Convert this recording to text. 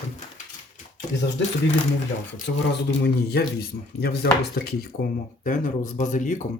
І завжди собі відмовляв. Цього разу думаю, ні, я візьму. Я взяв ось такий комо тенеру з базиліком.